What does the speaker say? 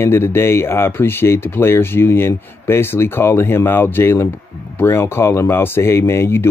End of the day, I appreciate the players union basically calling him out, Jaylen Brown calling him out, say, hey man, you